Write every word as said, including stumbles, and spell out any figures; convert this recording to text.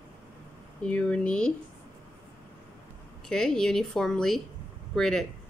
Uni, okay, uniformly graded.